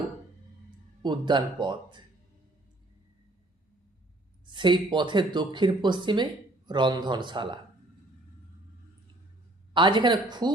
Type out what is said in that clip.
উদ্যান পথ, সেই পথের দক্ষিণ পশ্চিমে রন্ধনশালা। আজ এখানে খুব।